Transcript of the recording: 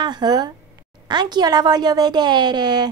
Anch'io la voglio vedere.